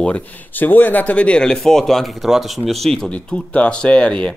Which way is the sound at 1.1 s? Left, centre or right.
Centre.